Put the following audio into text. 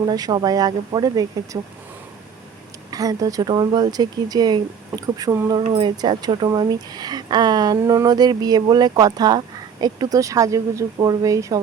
সবাই আগে পরে দেখেছো। হ্যাঁ, তো ছোটো মামি বলছে কি যে খুব সুন্দর হয়েছে। আর ছোটো মামি ননদের বিয়ে বলে কথা, একটু তো সাজুগুজু করবেই সবাই।